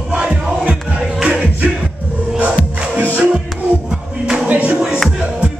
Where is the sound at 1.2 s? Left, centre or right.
Centre.